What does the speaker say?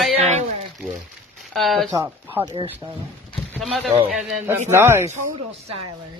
Yeah. Up top, hot air styler. Some other, and then that's nice. Total styler.